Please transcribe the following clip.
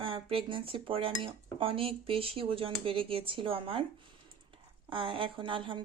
প্রেগনেন্সির পরে আমি অনেক বেশি ওজন বেড়ে গিয়েছিল আমার। এখন।